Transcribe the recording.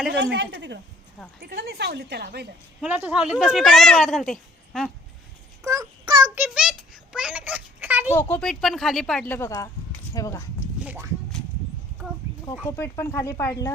आले 2 मिनिटं. तिकडं तिकडं नाही सावलीत त्याला पहिलं. मला तू सावलीत बस, मी पटापट वाळत घालते. हां. कोकोपीट पण खाली पाडलं बघा, हे बघा, कोकोपीट पण खाली पाडलं.